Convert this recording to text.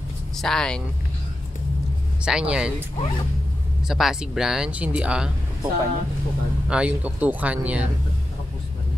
Saan? Saan yan? Sa Pasig branch? Hindi ah. Tuktukan niya. Ah, yung tuktukan niya. Nakapost pa rin.